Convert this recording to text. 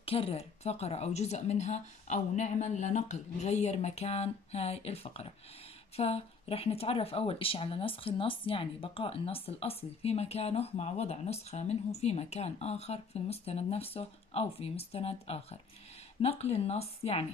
كرر فقرة أو جزء منها، أو نعمل لنقل، نغير مكان هاي الفقرة. فرح نتعرف أول إشي على نسخ النص، يعني بقاء النص الأصلي في مكانه مع وضع نسخة منه في مكان آخر في المستند نفسه أو في مستند آخر. نقل النص يعني.